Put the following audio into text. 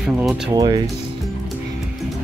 Different little toys.